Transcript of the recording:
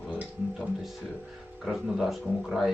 Ну, там десь в Краснодарському краї.